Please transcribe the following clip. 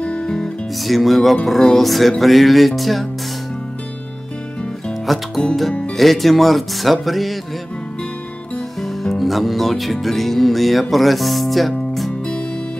Зимы вопросы прилетят, откуда эти март с апрелем нам ночи длинные простят.